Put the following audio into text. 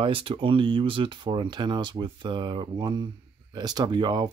To only use it for antennas with one SWR of